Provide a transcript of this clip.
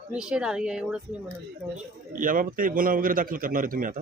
निषेधार्ह आहे एवढंच मी म्हणू शकते. याबाबत काही गुन्हा वगैरे दाखल करणार आहे तुम्ही आता?